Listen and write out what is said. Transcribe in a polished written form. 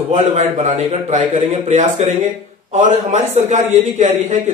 World wide बनाने का try करेंगे, प्रयास करेंगे। और हमारी सरकार ये भी कह रही है कि